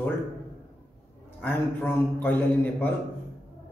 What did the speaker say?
Old. I am from Kailali, Nepal.